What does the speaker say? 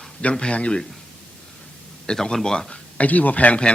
ยังแพงอยู่อีก ไอ้สองคนบอกว่าไอ้ที่พอแพงแพง